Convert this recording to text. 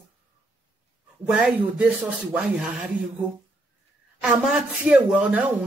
Wa ye odẹ esọsi, wa ya rrie igho. A ma tie wẹ ọna uhunmwu.